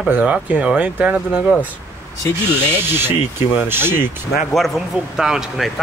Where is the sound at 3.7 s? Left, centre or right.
Right.